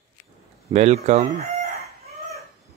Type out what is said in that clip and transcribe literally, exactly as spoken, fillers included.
Welcome.